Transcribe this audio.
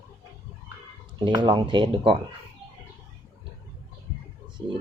อันนี้ลอง test ดูก่อน สี